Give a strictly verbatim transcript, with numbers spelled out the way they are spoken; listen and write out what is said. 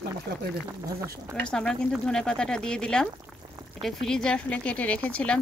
মশলা করে দেখলাম ভাজা সব। আমরা কিন্তু ধনে পাতাটা দিয়ে দিলাম। এটা ফ্রিজে আসলে কেটে রেখেছিলাম।